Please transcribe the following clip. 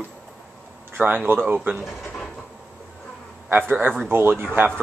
Triangle to open. After every bullet, you have to